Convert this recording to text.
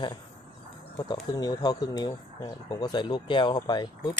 ฮะ ก็ต่อครึ่งนิ้วท่อครึ่งนิ้วนะผมก็ใส่ลูกแก้วเข้าไปปุ๊บ